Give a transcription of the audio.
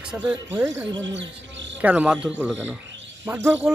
একসাথে হয়ে গাড়ি বন্ধ রয়েছে। কেন মারধর করলো কেন? মারধর করলো।